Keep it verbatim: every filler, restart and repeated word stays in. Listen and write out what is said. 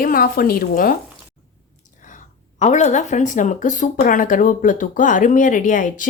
Of பண்ணிடுவோம். அவ்வளோதான் friends, நமக்கு சூப்பரான கருவேப்பிலை தொக்கு அருமையாக ரெடி ஆயிடுச்சு.